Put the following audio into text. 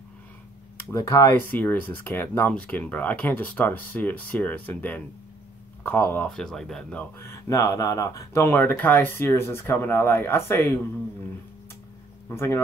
The Kai series is canceled. No, I'm just kidding, bro. I can't just start a series and then call it off just like that. No, no, no, no. Don't worry. The Kai series is coming out. Like I say, I'm thinking.